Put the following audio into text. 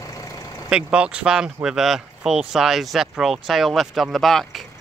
Big box van with a full-size Zepro tail lift on the back.